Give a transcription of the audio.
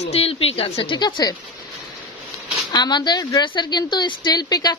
Still pick আছে, ঠিক আছে? আমাদের ড্রেসের কিন্তু স্টিল পিক।